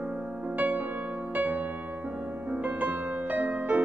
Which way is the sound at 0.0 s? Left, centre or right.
Right.